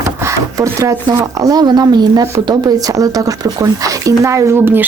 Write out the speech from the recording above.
Портретного, але вона мені не подобається, але також прикольна. І найулюбленіша.